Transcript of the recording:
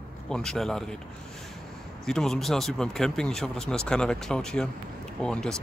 Und schneller dreht. Sieht immer so ein bisschen aus wie beim Camping. Ich hoffe, dass mir das keiner wegklaut hier. Und jetzt